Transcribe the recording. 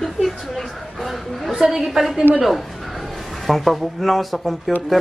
Usa na gipalit nimo dong? Pangpabugnaw sa computer.